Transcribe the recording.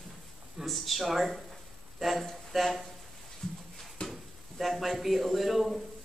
This chart, that might be a little.